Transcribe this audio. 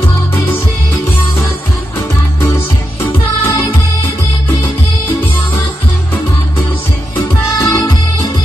Ходеше, бяла кърпа мяркаше. Хайде, де бре, бяла кърпа мяркаше. Хайде.